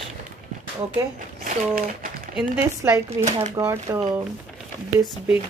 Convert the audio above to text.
Okay, so in this, like, we have got this big